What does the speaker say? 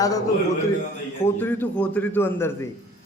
આ તો તું ખોતરી ખોતરી તું ખોતરી તું અંદરથી.